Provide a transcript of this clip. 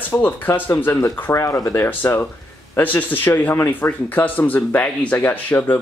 It's full of customs in the crowd over there, so that's just to show you how many freaking customs and baggies I got shoved over.